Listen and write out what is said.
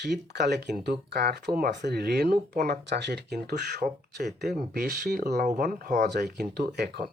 শীতকালে কিন্তু কার্পু মাছের রেণু পোনা চাষের কিন্তু সবচাইতে বেশি লাভবান হওয়া যায় কিন্তু এখন।